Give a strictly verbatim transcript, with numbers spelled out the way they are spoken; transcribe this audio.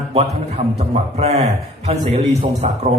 วัฒนธรรมจังหวัดแพร่ท่านเสรีทรงศักดิ์รอง